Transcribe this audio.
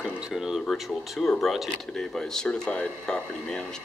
Welcome to another virtual tour brought to you today by Certified Property Management.